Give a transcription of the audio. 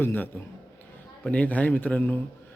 जातो. पण एक आहे मित्रांनो.